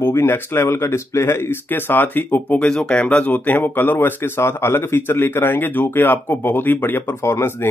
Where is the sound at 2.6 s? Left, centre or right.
Centre.